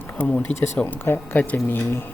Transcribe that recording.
ข้อมูลที่จะส่งก็จะมี